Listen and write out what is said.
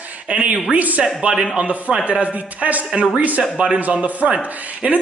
and a reset button on the front. It has the test and reset buttons on the front. In